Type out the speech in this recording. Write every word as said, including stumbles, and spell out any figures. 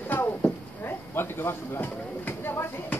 Tahu. Eh? Buat tiga belas sebelas. Ya masih.